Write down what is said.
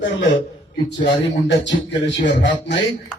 उतरलं की चारी मुंड्या चित केल्याशिवाय राहत नाही.